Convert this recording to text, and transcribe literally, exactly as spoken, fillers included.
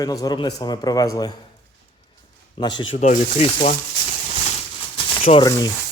Щойно з виробництва ми привезли наші чудові крісла. Чорні.